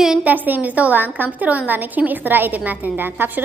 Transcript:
Gün dərsliyimizdə olan kompüter oyunlarını kim ixtira edib mətnindən tapşırıq.